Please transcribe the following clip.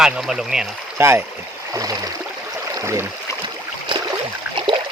านก็มาลงเนี่ยเนาะ ใช่ มันเย็น เย็น